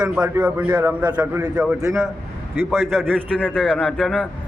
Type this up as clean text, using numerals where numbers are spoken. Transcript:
Party of India Ramdas आठवलेच्या वतीनं, रिपाईचा ज्येष्ठ नेता या नात्यानं.